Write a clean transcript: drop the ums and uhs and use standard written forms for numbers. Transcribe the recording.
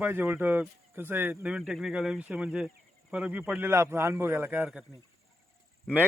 पाहिजे उलट. कसं आहे, नवीन टेक्निकल विषय म्हणजे फरक बी पडलेला, आपण अनुभव घ्यायला काय हरकत नाही.